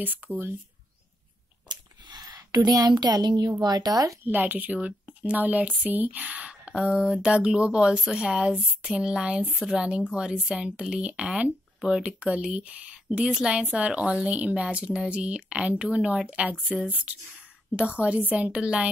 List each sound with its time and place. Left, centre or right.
0.0 s speech: right
2.1 s a sound: right
3.6 s speech: right
4.2 s a woman's voice: right
4.7 s speech: centre